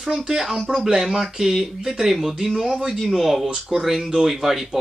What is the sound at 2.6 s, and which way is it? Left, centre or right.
Speech, right.